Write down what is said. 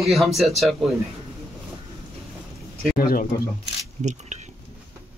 कि हमसे अच्छा कोई नहीं। ठीक। बिल्कुल ठीक।